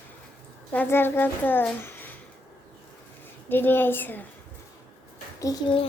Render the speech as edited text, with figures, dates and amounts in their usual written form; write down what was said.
বাজার কত নিয়ে আইসা? কি কি নিয়ে?